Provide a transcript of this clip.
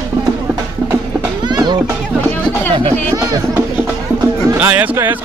వేసుకో వేసుకో.